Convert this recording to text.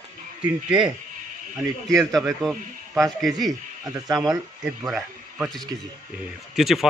3 tray, अनि तेल तपाईँको 5 केजी, अन्त चामल एक बोरा 25 केजी। ए, त्यो चाहिँ।